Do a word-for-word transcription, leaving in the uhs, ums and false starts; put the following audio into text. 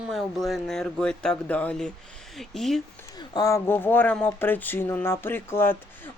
Обленерго і так далі. І а, говоримо причину, наприклад,